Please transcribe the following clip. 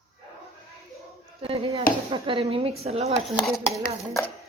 तर हे अशा प्रकारे मी मिक्सरला वाटून घेतलेलं आहे.